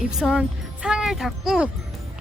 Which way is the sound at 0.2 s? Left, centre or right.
Centre.